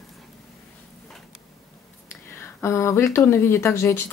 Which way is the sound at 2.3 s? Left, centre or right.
Centre.